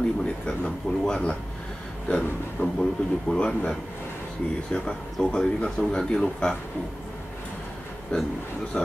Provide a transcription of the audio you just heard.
Di menit ke 60-an lah, dan 60-70-an, dan si siapa Tuchel ini langsung ganti Lukaku. Dan